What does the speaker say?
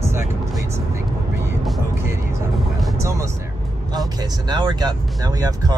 Once that completes, I think we'll be okay to use autopilot. It's almost there. Okay, so now we have car.